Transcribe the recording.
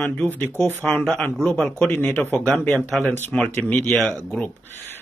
Joof, the co-founder and global coordinator for Gambian Talents Multimedia Group.